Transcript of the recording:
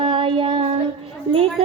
या. लेक.